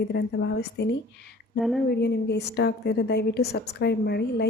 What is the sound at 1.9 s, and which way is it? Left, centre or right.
Speech, left.